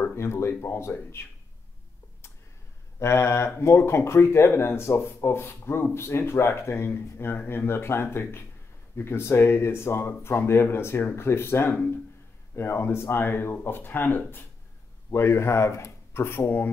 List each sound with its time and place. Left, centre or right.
0.0 s speech: left
3.0 s speech: left